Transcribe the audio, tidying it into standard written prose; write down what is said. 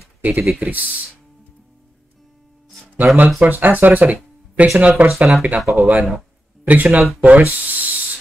80 degrees. Normal force, sorry. Frictional force pa lang pinapakuha, no? Frictional force.